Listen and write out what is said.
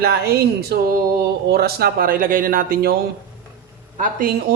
Laing. So, oras na para ilagay na natin yung ating